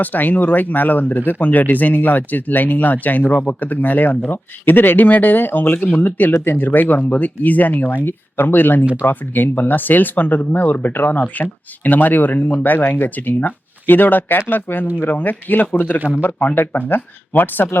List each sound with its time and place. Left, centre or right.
0.0 s speech: left
4.3 s speech: left
8.0 s speech: left
12.4 s speech: left
12.6 s speech: left